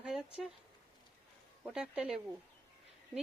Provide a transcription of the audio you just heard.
দেখা যাচ্ছে ওটা একটা লেবু।